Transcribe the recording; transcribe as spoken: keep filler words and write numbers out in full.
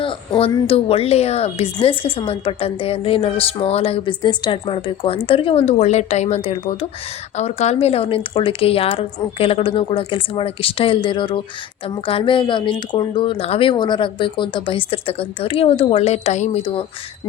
ಒಂದು ಒಳ್ಳೆಯ ಬಿಸ್ನೆಸ್ಗೆ ಸಂಬಂಧಪಟ್ಟಂತೆ, ಅಂದರೆ ಏನಾದ್ರು ಸ್ಮಾಲಾಗಿ ಬಿಸ್ನೆಸ್ ಸ್ಟಾರ್ಟ್ ಮಾಡಬೇಕು ಅಂಥವ್ರಿಗೆ ಒಂದು ಒಳ್ಳೆಯ ಟೈಮ್ ಅಂತ ಹೇಳ್ಬೋದು. ಅವ್ರ ಕಾಲ ಮೇಲೆ ಅವ್ರು ನಿಂತ್ಕೊಳ್ಳಿಕ್ಕೆ, ಯಾರ ಕೆಳಗಡೆನೂ ಕೂಡ ಕೆಲಸ ಮಾಡೋಕ್ಕೆ ಇಷ್ಟ ಇಲ್ಲದೆ ಇರೋರು, ತಮ್ಮ ಕಾಲ ಮೇಲೆ ನಾವು ನಿಂತ್ಕೊಂಡು ನಾವೇ ಓನರ್ ಆಗಬೇಕು ಅಂತ ಬಯಸ್ತಿರ್ತಕ್ಕಂಥವ್ರಿಗೆ ಒಂದು ಒಳ್ಳೆಯ ಟೈಮ್ ಇದು.